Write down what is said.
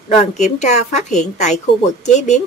Đoàn kiểm tra phát hiện tại khu vực chế biến.